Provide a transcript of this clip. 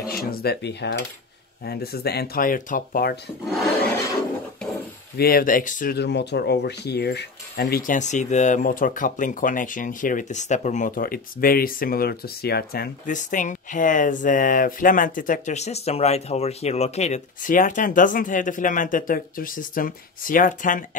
Actions that we have, and this is the entire top part. We have the extruder motor over here, and we can see the motor coupling connection here with the stepper motor. It's very similar to CR10. This thing has a filament detector system right over here located. CR10 doesn't have the filament detector system. CR10